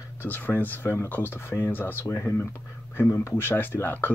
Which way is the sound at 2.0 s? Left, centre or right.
Left.